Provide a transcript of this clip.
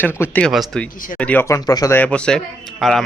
কই থেকে পাস তুই? এদি অকন প্রসাদ আয়া বসে আর।